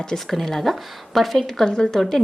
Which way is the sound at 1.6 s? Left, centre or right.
Centre.